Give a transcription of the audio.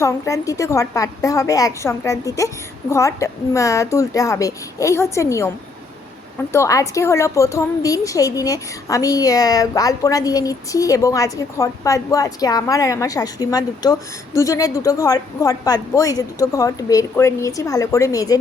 সংক্রান্তিতে ঘট পাততে হবে, এক সংক্রান্তিতে ঘট তুলতে হবে, এই হচ্ছে নিয়ম। তো আজকে হলো প্রথম দিন, সেই দিনে আমি আলপনা দিয়ে নিচ্ছি এবং আজকে ঘট পাতবো। আজকে আমার আর আমার শাশুড়ি মা দুজনের দুটো ঘট পাতবো। এই যে দুটো ঘট বের করে নিয়েছি, ভালো করে মেজে।